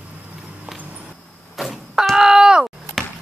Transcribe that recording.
Oh!